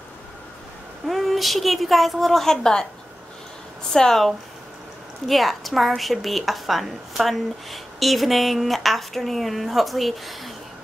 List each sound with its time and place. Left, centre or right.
1.0 s a woman's voice: centre
3.9 s speech: centre
5.3 s a woman's voice: centre